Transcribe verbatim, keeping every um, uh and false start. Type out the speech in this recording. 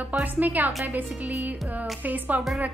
Purse में क्या होता है, basically face powder.